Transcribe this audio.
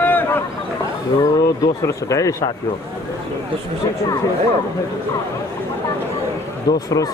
यो दोस्रो सेट है साथी हो, दोस्रो।